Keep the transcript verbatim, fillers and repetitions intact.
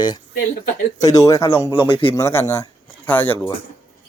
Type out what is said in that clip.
เต้นแล้วไป เคยดูไหมครับลองลองไปพิมพ์มาแล้วกันนะ ถ้าอยากดูอะ